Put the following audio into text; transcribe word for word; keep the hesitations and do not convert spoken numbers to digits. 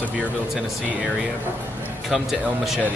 Sevierville, Tennessee area, come to El Machete.